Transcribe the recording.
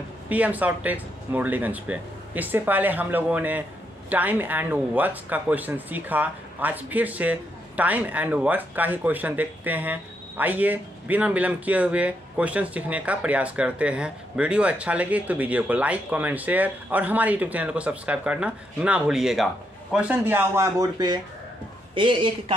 PM Softech Murliganj पे। इससे पहले हम लोगों ने time and works का क्वेश्चन सीखा, आज फिर से time and works का ही क्वेश्चन देखते हैं। आइए बिना विलंब किए हुए क्वेश्चन सीखने का प्रयास करते हैं। वीडियो अच्छा लगे तो वीडियो को like, comment, share और हमारे यूट्यूब चैनल को सब्सक्राइब करना ना भूलिएगा। क्वेश्चन दिया हुआ है बोर्ड पे, ए एक।